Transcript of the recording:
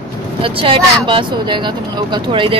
अच्छा है, time pass हो जाएगा तुम लोगों का थोड़ी देर।